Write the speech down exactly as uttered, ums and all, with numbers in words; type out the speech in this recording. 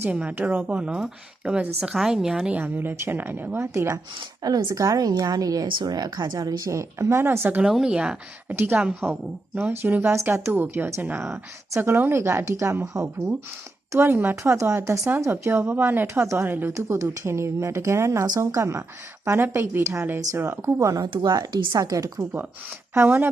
ချိန်မှာတော်တော်ပေါ့နော်ပြောမယ်ဆိုစကားတွေများနေရမျိုးလည်းဖြစ်နိုင်တယ်ကွာသိလား။အဲ့လိုစကားတွေများနေတယ်ဆိုတဲ့အခါကျလို့ရှိရင်အမှန်တော့စကားလုံးတွေကအဓိကမဟုတ်ဘူးနော်။ Universe ကသူ့ကိုပြောချင်တာကစကားလုံးတွေကအဓိကမဟုတ်ဘူး။ သူကဒီမှာထွက်သွား the sun ဆိုပျော်ပပနဲ့ထွက်သွားတယ်လို့သူ့ကိုယ်သူထင်နေပေမဲ့တကယ်တမ်းနောက်ဆုံးကတ်မှာဘာနဲ့ပိတ်ပေးထားလဲဆိုတော့အခုပေါ့နော် သူကဒီ circle တစ်ခုပေါ့။ Pile oneနဲ့